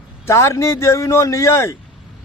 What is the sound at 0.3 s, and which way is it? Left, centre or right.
Speech, left.